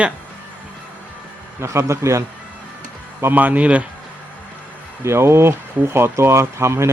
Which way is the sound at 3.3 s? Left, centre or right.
Right.